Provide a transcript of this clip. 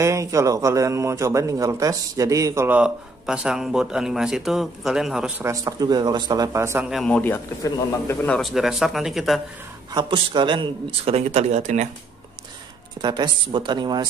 Kalau kalian mau coba tinggal tes. Jadi kalau pasang bot animasi itu kalian harus restart juga. Kalau setelah pasang ya mau diaktifin, nonaktifin harus di restart. Nanti kita hapus sekalian kita liatin ya. Kita tes bot animasi.